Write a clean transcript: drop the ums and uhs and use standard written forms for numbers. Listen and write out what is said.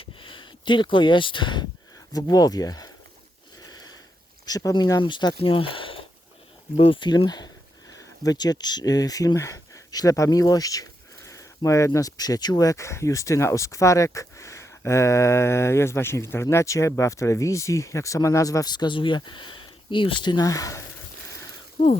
Tylko jest w głowie. Przypominam, ostatnio był film, film Ślepa Miłość. Moja jedna z przyjaciółek, Justyna Oskwarek, jest właśnie w internecie, była w telewizji, jak sama nazwa wskazuje. I Justyna.